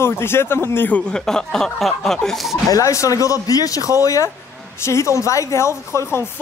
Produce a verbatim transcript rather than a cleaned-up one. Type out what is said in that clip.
Goed, ik zet hem opnieuw. Hey, luister dan, ik wil dat biertje gooien. Shahid ontwijkt de helft, ik gooi gewoon vol.